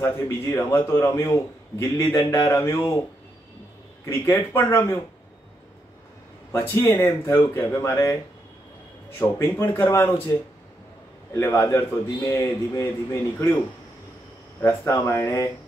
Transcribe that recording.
સાથે બીજી રમતો રમ્યું, ગિલ્લી દંડા રમ્યું, ક્રિકેટ પણ રમ્યું. પછી એને એમ થયું કે હવે મારે શોપિંગ પણ કરવાનું છે. એટલે વાદળ તો ધીમે ધીમે ધીમે નીકળ્યું. રસ્તામાં એણે